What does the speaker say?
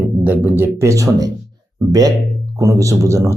দেখবেন যে পেছনে, ব্যাক কোনো কিছু বোঝানো।